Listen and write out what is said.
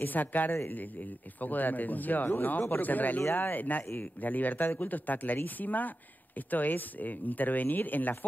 Es sacar el foco de atención, ¿no? Porque en realidad la libertad de culto está clarísima. Esto es intervenir en la